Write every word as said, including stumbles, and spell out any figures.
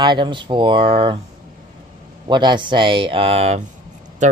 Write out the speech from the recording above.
Items for, what I say, uh,